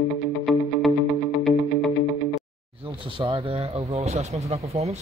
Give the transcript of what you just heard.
Results aside, overall assessment of that performance?